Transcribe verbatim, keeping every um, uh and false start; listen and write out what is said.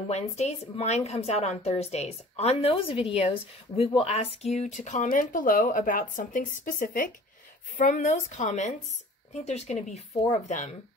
Wednesdays. Mine comes out on Thursdays. On those videos, we will ask you to comment below about something specific. From those comments, I think there's gonna be four of them.